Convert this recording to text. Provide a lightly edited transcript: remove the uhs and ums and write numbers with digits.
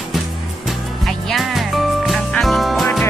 Ayan, ang aming order.